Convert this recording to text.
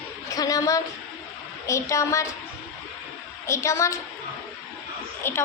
এখানে আমার, এটা আমার, এটা আমার, এটা।